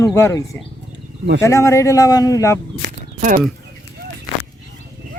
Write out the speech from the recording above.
Uber হয়েছে, তাহলে আমার এইটা লাভ। লাভ।